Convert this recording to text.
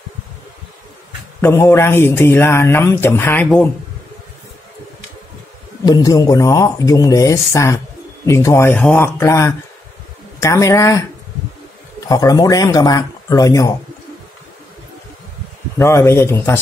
Đồng hồ đang hiển thị là 5.2V. Bình thường của nó dùng để sạc điện thoại hoặc là camera hoặc là modem các bạn, loại nhỏ. Rồi bây giờ chúng ta.